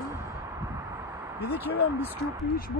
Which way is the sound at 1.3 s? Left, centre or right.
Left.